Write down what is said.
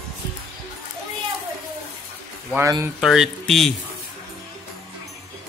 1:30.